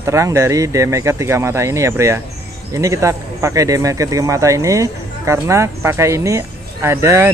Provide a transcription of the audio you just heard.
Terang dari daymaker 3 mata ini ya bro ya. Ini kita pakai daymaker 3 mata ini karena pakai ini ada